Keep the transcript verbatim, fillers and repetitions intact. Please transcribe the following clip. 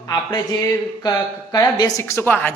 આપણે જે ક- કયા બે શિક્ષકો.